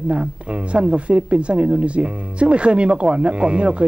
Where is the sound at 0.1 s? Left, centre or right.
Right.